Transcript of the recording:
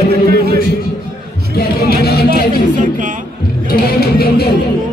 Ga dambana an take. Kuma wannan damben.